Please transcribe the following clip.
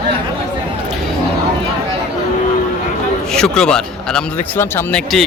শুক্রবার। আর আমরা দেখছিলাম সামনে একটি